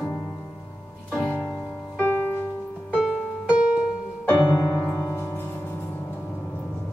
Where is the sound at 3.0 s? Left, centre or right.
Centre.